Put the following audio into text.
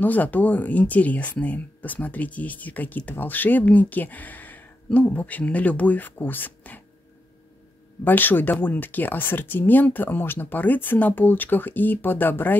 Но зато интересные. Посмотрите, есть и какие-то волшебники. Ну, в общем, на любой вкус. Большой довольно-таки ассортимент. Можно порыться на полочках и подобрать.